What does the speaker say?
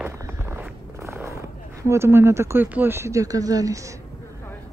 Вот мы на такой площади оказались.